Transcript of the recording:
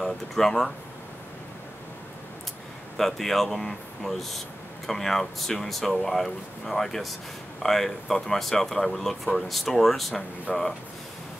The drummer, that the album was coming out soon, so I guess I thought to myself that I would look for it in stores, and